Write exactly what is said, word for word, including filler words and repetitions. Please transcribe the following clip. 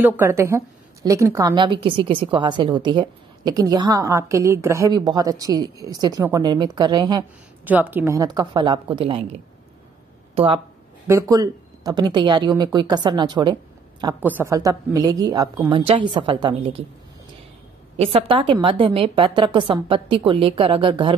लोग करते हैं, लेकिन कामयाबी किसी किसी को हासिल होती है। लेकिन यहाँ आपके लिए ग्रह भी बहुत अच्छी स्थितियों को निर्मित कर रहे हैं जो आपकी मेहनत का फल आपको दिलाएंगे। तो आप बिल्कुल अपनी तैयारियों में कोई कसर ना छोड़ें, आपको सफलता मिलेगी, आपको मनचाही सफलता मिलेगी। इस सप्ताह के मध्य में पैतृक संपत्ति को लेकर अगर घर